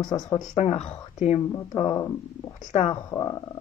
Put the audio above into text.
Бас худалдан авах тийм одоо худалдан авах.